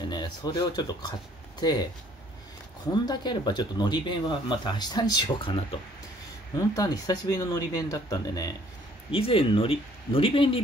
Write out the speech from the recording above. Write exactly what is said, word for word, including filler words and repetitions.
ね、それをちょっと買って、こんだけあればちょっとのり弁はまた明日にしようかなと。本当はね、久しぶりののり弁だったんでね、以前のり、のり弁。